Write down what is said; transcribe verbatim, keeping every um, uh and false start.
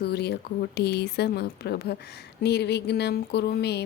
सूर्यकोटि समप्रभ निर्विघ्नं कुरु मे.